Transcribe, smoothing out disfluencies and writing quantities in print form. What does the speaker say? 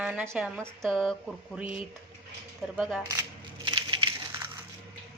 अशा मस्त कुरकुरीत. तर बघा.